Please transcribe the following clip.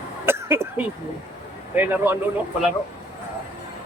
May laruan doon, no? Palaro.